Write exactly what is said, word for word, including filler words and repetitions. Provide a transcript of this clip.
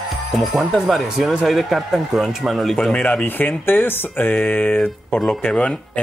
¿Como cuántas variaciones hay de Captain Crunch, Manolito? Pues mira, vigentes, eh, por lo que veo en